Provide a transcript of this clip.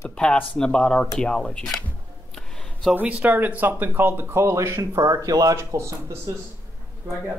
The past and about archaeology. So we started something called the Coalition for Archaeological Synthesis. Do I got